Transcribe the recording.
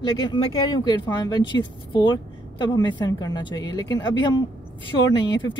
लेकिन मैं कह रही हूँ कि इरफान when she 4 तब हमें सेंड करना चाहिए, लेकिन अभी हम श्योर नहीं है। 50।